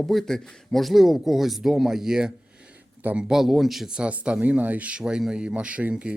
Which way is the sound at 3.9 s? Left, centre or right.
Centre.